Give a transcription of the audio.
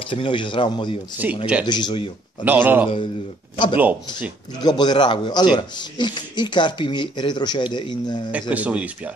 Minoi ci sarà un motivo, insomma, non è che Sì, certo. ho deciso io. No, no, no. Vabbè, Il globo, sì. Il globo terracqueo. Allora, il Carpi mi retrocede in Serie B. E questo mi dispiace.